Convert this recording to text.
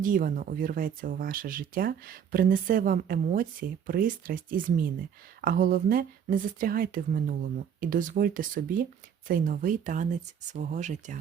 Несподівано увірветься у ваше життя, принесе вам емоції, пристрасть і зміни. А головне, не застрягайте в минулому і дозвольте собі цей новий танець свого життя.